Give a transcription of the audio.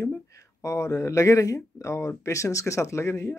में, और लगे रहिए और पेशेंस के साथ लगे रहिए।